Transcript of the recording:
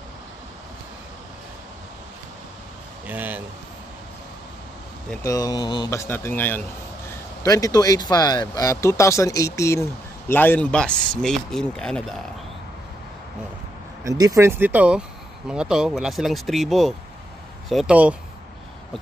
Yan. Itong bus natin ngayon. 2285, 2018 Lion Bus made in Canada. Oh. Ang difference nito, mga to, wala silang stribo. So ito,